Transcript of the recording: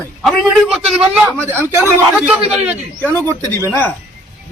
আপনি মিটিং করতে দিবেন না? আমি কেন করতে আপনার বাপের দিব? জমিদারি নাকি? কেন করতে দিবে না?